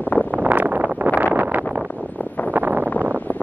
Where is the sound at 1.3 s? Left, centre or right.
Right.